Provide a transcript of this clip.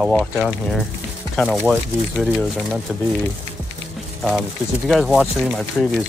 I walk down here, kind of what these videos are meant to be. Because if you guys watched any of my previous